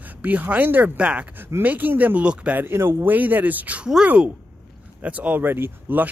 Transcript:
Behind their back, making them look bad in a way that is true. That's already.